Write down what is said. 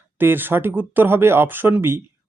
তো এর সঠিক উত্তর হবে অপশন বি,